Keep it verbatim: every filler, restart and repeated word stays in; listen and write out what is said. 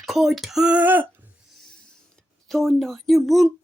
Kötü. Sonra limon.